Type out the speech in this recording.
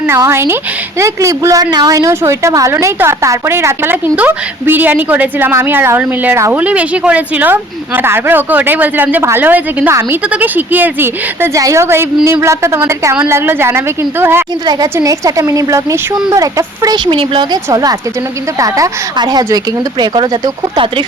নেওয়া হয়নি, যে ক্লিপগুলো আর নেওয়া হয়নি, ওর শরীরটা ভালো নেই তো। আর তারপরে এই রাত্রিবেলা কিন্তু বিরিয়ানি করেছিলাম আমি আর রাহুল মিলে, রাহুলই বেশি করেছিল। তারপরে ওকে ওটাই বলছিলাম যে ভালো হয়েছে, কিন্তু আমি তো তোকে শিখিয়েছি। তো যাই হোক, এই মিনি ব্লগটা তোমাদের কেমন লাগলো জানাবে কিন্তু। হ্যাঁ, কিন্তু দেখা যাচ্ছে নেক্সট একটা মিনি ব্লগ নিয়ে, সুন্দর একটা ফ্রেশ মিনি ব্লগে। চলো আজকের জন্য কিন্তু টাটা। আর হ্যাঁ, জয়কে কিন্তু প্রে করো যাতে ও খুব তাড়াতাড়ি।